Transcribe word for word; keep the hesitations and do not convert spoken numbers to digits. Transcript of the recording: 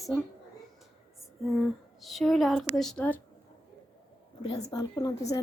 Ee, şöyle arkadaşlar, biraz balkona düzen.